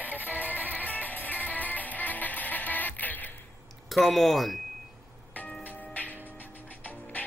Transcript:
Come on.